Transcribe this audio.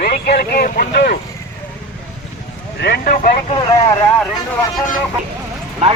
Vehicle కి ముందు రెండు బైకులు రెండు వరుసల్లో.